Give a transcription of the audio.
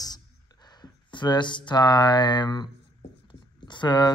First time, first.